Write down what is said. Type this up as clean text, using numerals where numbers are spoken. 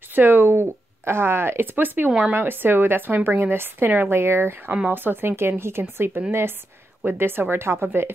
So it's supposed to be warm out, so that's why I'm bringing this thinner layer. I'm also thinking he can sleep in this with this over top of it.